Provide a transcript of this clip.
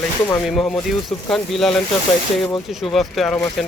আলাইকুম, আমি মোহাম্মদ ইউসুফ খান, বিলাল এন্টারপ্রাইজ থেকে বলছি। সুবাস্তু অ্যারোমা।